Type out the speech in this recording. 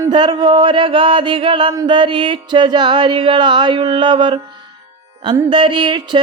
ഗന്ധർവോരഗാദികൾ അന്തരീക്ഷചാരികളായുള്ളവർ. അന്തരീക്ഷ.